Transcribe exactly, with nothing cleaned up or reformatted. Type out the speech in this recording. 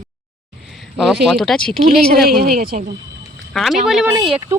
বাবা কতটা ছিটকে গেছে দেখো। হয়ে গেছে একদম। আমি বলি মানে একটু।